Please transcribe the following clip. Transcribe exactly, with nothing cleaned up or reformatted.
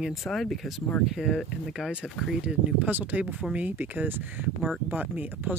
Inside because Mark and the guys have created a new puzzle table for me because Mark bought me a puzzle.